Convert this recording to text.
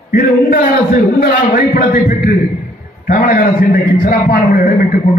இது உங்கள் அரசு, உங்களால் வரிப்பணத்தை பெற்று தமிழக அரசு இன்றைக்கு சிறப்பான முறையில் நடைபெற்றுக் கொண்டு.